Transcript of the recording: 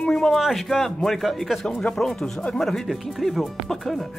Uma mágica, Mônica e Cascão já prontos. Ah, que maravilha, que incrível, bacana.